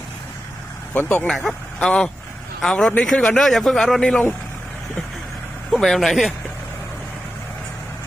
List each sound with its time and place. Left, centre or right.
0.9 s speech: left
1.3 s a man's voice: centre
5.7 s a man's voice: centre